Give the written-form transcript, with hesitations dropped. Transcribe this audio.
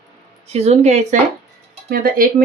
शिजवून घ्यायचं आहे. मी आता 1.